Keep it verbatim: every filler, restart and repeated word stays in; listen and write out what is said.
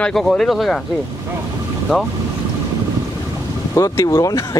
No hay cocodrilos, oiga, sí. No. ¿No? Puro tiburón.